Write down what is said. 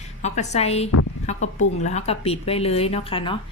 เฮาก็ใส่ เฮาก็ปรุงแล้วเฮาก็ปิดไว้เลยเนาะค่ะเนาะ